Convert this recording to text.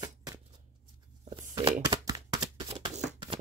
Let's see.